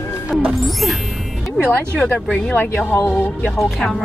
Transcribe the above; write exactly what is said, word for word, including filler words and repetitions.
I didn't realize you were gonna bring like your whole your whole camera.